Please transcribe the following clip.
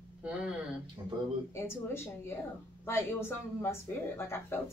In public? Intuition, yeah. Like it was something in my spirit. Like I felt.